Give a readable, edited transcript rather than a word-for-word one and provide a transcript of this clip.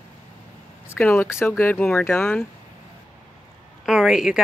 It's gonna look so good when we're done. All right, you guys.